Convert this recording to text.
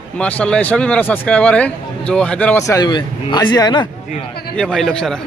माशाल्लाह ये सभी मेरा सब्सक्राइबर है जो हैदराबाद से आए हुए हैं, आज ही आए ना ये भाई लोग सारा।